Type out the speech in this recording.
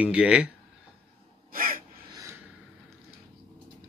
Gay.